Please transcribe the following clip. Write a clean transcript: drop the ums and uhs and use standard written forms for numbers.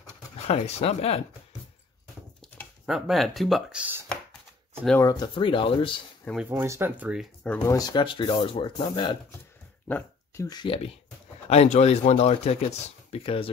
Nice, not bad. Not bad, $2. So now we're up to $3, and we've only spent 3, or we only scratched $3 worth. Not bad. Not too shabby. I enjoy these $1 tickets because